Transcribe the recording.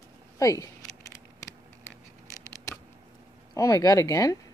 Ay. Oh my god, again?